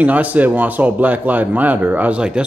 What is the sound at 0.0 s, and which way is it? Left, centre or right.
A man's voice, centre.